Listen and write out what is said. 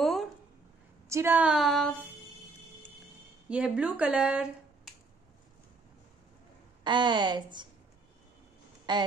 Giraffe. ये है blue colour. H.